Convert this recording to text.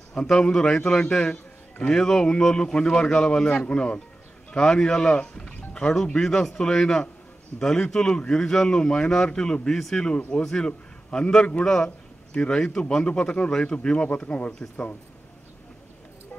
అంతకుముందు రైతులంటే ఏదో ఉన్నోళ్ళు కొన్ని వర్గాల వాళ్ళే అనుకునేవాళ్ళు. కానీ అలా కడు బీదస్తులైన దళితులు, గిరిజనులు, మైనారిటీలు, బీసీలు, ఓసీలు అందరు కూడా ఈ రైతు బంధు పథకం, రైతు బీమా పథకం వర్తిస్తూ ఉంది.